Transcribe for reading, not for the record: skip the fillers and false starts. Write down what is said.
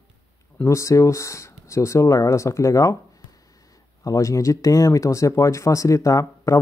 no seu celular. Olha só que legal. A lojinha de tema, então você pode facilitar para